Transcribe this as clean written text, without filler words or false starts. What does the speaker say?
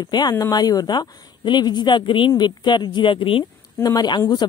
அந்த மாதிரி ஒரு தான். இதுலேயே விஜிதா கிரீன், வெட்கர் விஜிதா கிரீன், இந்த மாதிரி அங்குஸ்.